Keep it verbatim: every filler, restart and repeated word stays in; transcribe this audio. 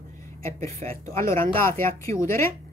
È perfetto. Allora andate a chiudere.